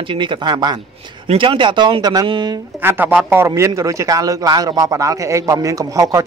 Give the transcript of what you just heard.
ជាងនេះក៏ថាបាន។ អញ្ចឹងតាក់ទងទៅនឹងអត្ថបទព័ត៌មានក៏ដូចជាការលើកឡើងរបស់បដាល់ KH បើមានកំហុសខុស